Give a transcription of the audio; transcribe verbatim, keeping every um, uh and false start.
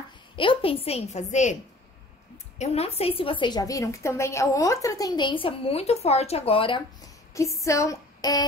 Eu pensei em fazer, eu não sei se vocês já viram, que também é outra tendência muito forte agora, que são, é,